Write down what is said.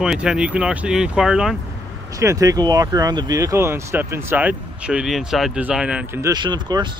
2010 Equinox that you inquired on. Just going to take a walk around the vehicle and step inside, show you the inside design and condition, of course.